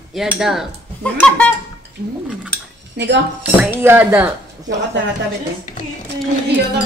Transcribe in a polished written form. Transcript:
やだ。 Nigo. やだ。よかったら食べて。